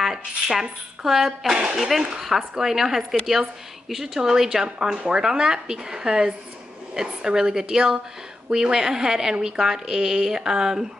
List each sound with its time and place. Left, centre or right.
0.0 s a woman's voice: centre